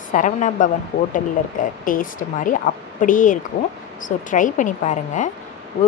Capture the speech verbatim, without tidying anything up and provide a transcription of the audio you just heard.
சரவணா பவன் ஹோட்டலில் இருக்க டேஸ்ட்டு மாதிரி அப்படியே இருக்கும். ஸோ ட்ரை பண்ணி பாருங்கள்.